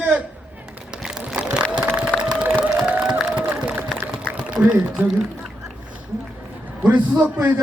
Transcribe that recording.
우리 수석부회장.